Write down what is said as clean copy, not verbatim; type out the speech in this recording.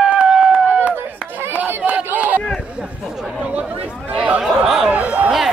And then there's Kate in the goal.